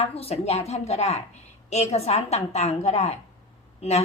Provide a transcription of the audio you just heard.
คู่สัญญาท่านก็ได้ เอกสารต่างๆก็ได้ นะ